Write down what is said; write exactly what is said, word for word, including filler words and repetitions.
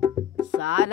सारा।